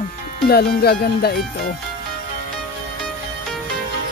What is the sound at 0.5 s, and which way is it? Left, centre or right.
Music, left.